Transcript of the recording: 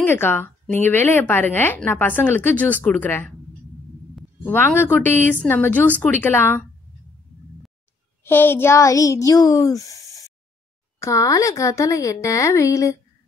சரிங்கக்கா, நீங்க வேலையை பாருங்க, நான் பசங்களுக்கு ஜூஸ் கொடுக்குறேன். வாங்க குட்டீஸ், நம்ம ஜூஸ் குடிக்கலாம். Hey jolly juice. காலங்காத்தால என்ன வெயில்.